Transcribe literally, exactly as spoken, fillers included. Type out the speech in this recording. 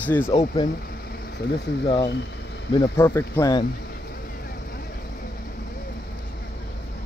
Is open, so this has um, been a perfect plan.